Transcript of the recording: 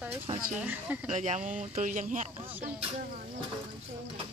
Họ chi là dạ mua tôi dân hết.